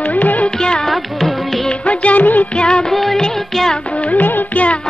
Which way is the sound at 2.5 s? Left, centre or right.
Left.